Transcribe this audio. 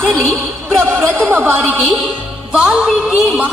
ಪ್ರಪ್ರಥಮ ಬಾರಿಗೆ ವಾಲ್ಮೀಕಿ.